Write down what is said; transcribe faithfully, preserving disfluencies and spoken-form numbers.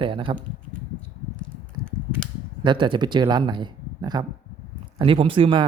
แต่นะครับ แล้วแต่จะไปเจอร้านไหนนะครับ อันนี้ผมซื้อมา